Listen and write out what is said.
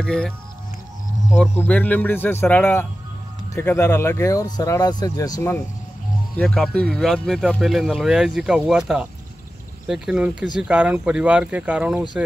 है और कुबेर लिमड़ी से सराड़ा ठेकेदार अलग है और सराड़ा से जयसमंद ये काफ़ी विवाद में था। पहले नलवैया जी का हुआ था, लेकिन उन किसी कारण परिवार के कारणों से।